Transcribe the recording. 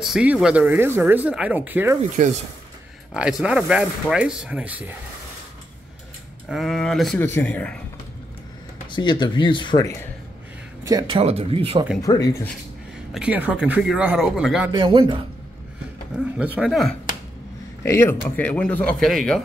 See whether it is or isn't, I don't care because it's not a bad price. Let me see. Let's see what's in here. See if the view's pretty. I can't tell if the view's fucking pretty because I can't fucking figure out how to open a goddamn window. Let's find out. Hey, you. Okay, windows. Okay, there you go.